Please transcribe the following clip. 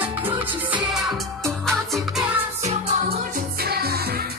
Круче всех, у тебя все получится.